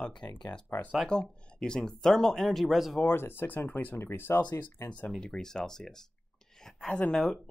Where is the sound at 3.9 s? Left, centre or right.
Left.